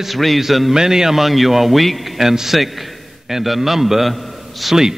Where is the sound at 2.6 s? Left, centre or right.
Centre.